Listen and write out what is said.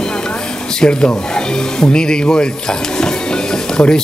¿Cierto? Un ida y vuelta. Por eso.